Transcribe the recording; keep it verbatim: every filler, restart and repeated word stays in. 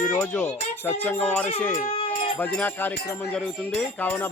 ఈరోజు సత్సంగం వారిసి భజన కార్యక్రమం జరుగుతుంది. కావున.